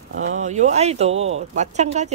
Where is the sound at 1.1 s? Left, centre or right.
Right.